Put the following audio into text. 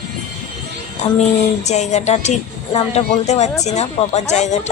আমি জায়গাটা ঠিক নামটা বলতে পারছি না, প্রপার জায়গাটা।